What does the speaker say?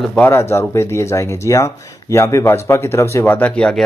12,000 रुपए दिए जाएंगे। जी हाँ, यहाँ पे भाजपा की तरफ से वादा किया गया।